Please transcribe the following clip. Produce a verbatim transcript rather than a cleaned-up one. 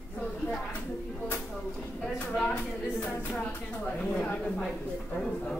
So they're asking the people, so That's rocking, this side's rocking. So like five.